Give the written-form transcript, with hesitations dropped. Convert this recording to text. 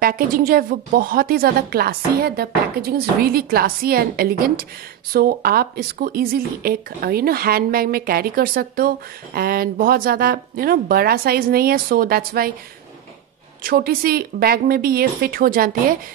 Packaging जो है वो बहुत ही ज़्यादा क्लासी है। The packaging is really classy and elegant. So आप इसको इजीली एक hand bag में कैरी कर सकते हो एंड बहुत ज़्यादा बड़ा साइज नहीं है, so that's why छोटी सी बैग में भी ये फिट हो जाती है।